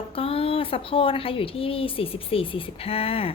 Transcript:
แล้วก็สะโพกนะคะอยู่ที่ 44 45